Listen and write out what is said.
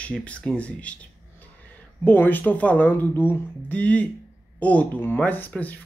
Chips que existe. Bom, eu estou falando do diodo, mais